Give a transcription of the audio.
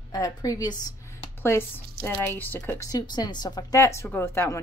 a previous place that I used to cook soups in and stuff like that. So we'll go with that one.